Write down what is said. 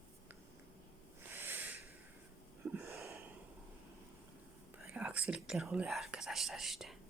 Böyle aksilikler oluyor arkadaşlar işte.